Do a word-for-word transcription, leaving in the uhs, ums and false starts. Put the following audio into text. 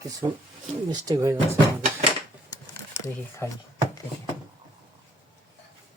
কিছু মিস্টেক হয়ে যাচ্ছে আমাদের। দেখি খাই।